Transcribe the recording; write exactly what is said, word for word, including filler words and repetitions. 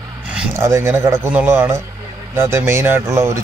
അതെങ്ങനെ കടക്കും എന്നുള്ളതാണ് ഇതിനകത്തെ മെയിനായിട്ടുള്ള ഒരു.